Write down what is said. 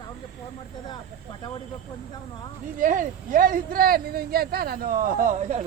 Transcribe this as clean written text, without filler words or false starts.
ಅವ್ನಿಗೆ ಫೋನ್ ಮಾಡ್ತಾ ಪಟ ಹೊಡಿಬೇಕು ಅಂದಿದ್ದ ಅವನು. ನೀನ್ ಹೇಳಿದ್ರೆ ನೀನು ಹಿಂಗೆ ಅಂತ ನಾನು.